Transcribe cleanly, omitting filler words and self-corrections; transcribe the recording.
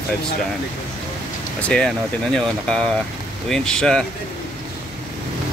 Pipes dyan. Kasi ano, tinan nyo, naka-winch siya.